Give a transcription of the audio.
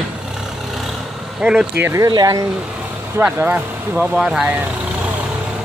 โอ้ รถเกียร์คือแล่นจวดเหรอวะ ที่ ผบ. ถ่าย